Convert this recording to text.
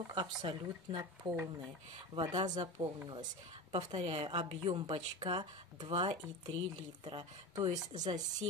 Абсолютно полный. Вода заполнилась. Повторяю, объем бачка 2,3 литра. То есть за 7